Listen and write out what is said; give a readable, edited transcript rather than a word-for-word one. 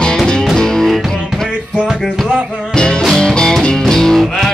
You were made for good loving.